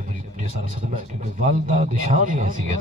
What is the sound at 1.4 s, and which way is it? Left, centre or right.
A man's voice, centre.